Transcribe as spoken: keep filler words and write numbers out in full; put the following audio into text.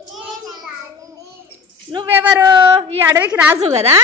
నువ్వెవరు? ఈ అడవికి రాజు కదా?